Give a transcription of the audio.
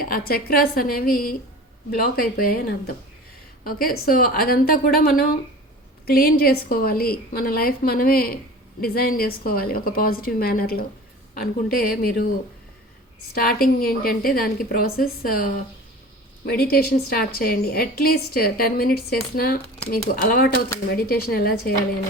ఆ చక్రాస్ అనేవి బ్లాక్ అయిపోయాయి అని అర్థం. ఓకే, సో అదంతా కూడా మనం క్లీన్ చేసుకోవాలి, మన లైఫ్ మనమే డిజైన్ చేసుకోవాలి ఒక పాజిటివ్ మేనర్లో అనుకుంటే మీరు స్టార్టింగ్ ఏంటంటే దానికి process meditation start చేయండి. At least 10 minutes చేసినా మీకు అలవాటు అవుతుంది మెడిటేషన్ ఎలా చేయాలి అని.